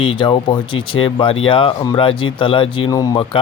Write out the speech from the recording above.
ઈજાઓ પહોંચી છે. બારિયા અમરાજી તલાજીનું મકાન.